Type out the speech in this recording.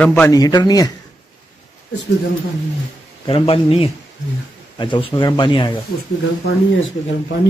गर्म पानी हीटर नहीं है इसमें, गर्म पानी नहीं है। गर्म पानी नहीं है। अच्छा, उसमें गर्म पानी आएगा। उसमें गर्म पानी है, इसमें गर्म पानी।